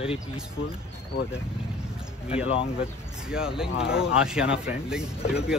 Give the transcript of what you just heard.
Very peaceful over there. We along with our Ashiana friends. There will be a